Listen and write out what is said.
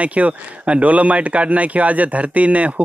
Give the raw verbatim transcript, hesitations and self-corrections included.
નાખ્યો, ડોલોમાઇટ કાઢી નાખ્યો. આજે ધરતીને.